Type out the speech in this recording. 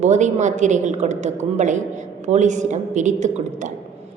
போதை மாத்திரைகள் கொடுத்த கும்பலை போலீசிடம் பிடித்துக் கொடுத்தாள்.